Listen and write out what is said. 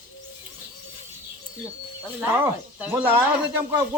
લ્યો, તમે લાયા? હું લાવ્યો છું, ચમ.